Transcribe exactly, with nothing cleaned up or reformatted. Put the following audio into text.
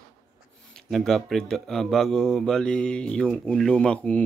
Nag-upgrade, uh, bago bali yung luma kong.